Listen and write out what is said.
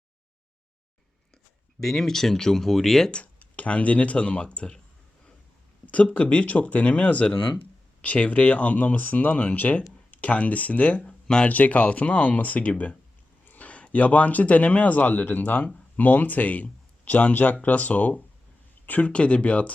Benim için cumhuriyet, kendini tanımaktır. Tıpkı birçok deneme yazarının çevreyi anlamasından önce kendisini mercek altına alması gibi. Yabancı deneme yazarlarından Montaigne, Jean-Jacques Rousseau, Türk edebiyatı.